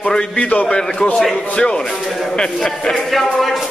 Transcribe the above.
Proibito per Costituzione. Cerchiamo.